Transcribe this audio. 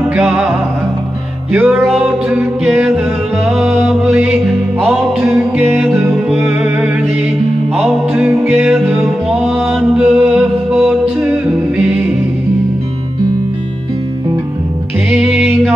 God, you're altogether lovely, altogether worthy, altogether wonderful to me. King.